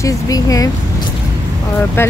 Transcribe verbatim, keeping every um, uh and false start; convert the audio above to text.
भी हैं और पहले।